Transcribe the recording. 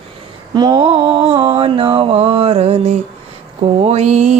મોહન વરને કોઈ.